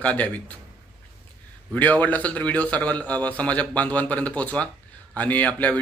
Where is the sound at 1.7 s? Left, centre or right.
Left.